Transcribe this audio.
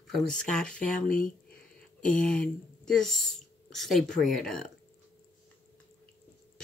From the Scott family, and just stay prayed up.